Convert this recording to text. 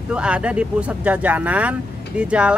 Itu ada di pusat jajanan di Jalan.